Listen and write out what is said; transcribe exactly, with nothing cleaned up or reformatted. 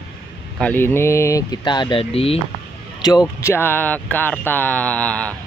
Kali ini kita ada di Yogyakarta.